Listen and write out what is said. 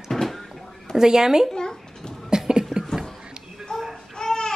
Is it yummy? No.